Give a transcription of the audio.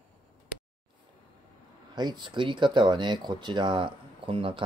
はい、作り方はね、こちら、こんな感